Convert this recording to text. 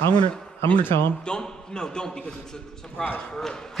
I'm going to tell him. Don't, no, don't, because it's a surprise for real.